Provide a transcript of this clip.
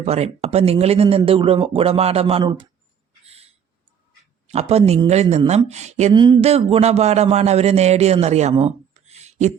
പറയും. അപ്പം നിങ്ങളിൽ നിന്ന് എന്ത് ഗുണപാഠമാണ്? അപ്പം നിങ്ങളിൽ നിന്നും എന്ത് ഗുണപാഠമാണ് അവർ നേടിയതെന്നറിയാമോ?